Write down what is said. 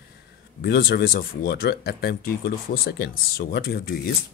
Below the surface of water at time t equal to 4 seconds. So what we have to do is,